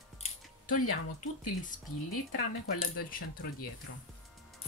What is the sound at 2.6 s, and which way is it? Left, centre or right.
Speech, left.